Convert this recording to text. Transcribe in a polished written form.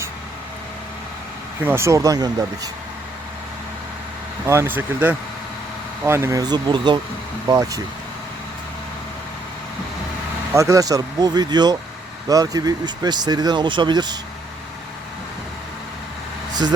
Pimaş'ı oradan gönderdik. Aynı şekilde aynı mevzu burada baki. Arkadaşlar, bu video belki bir 3-5 seriden oluşabilir. Sizler